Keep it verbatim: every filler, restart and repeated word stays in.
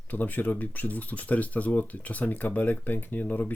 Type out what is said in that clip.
To nam się robi przy dwustu czterysta złotych. Czasami kabelek pęknie, no robi.